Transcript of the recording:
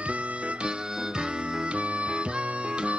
(no speech)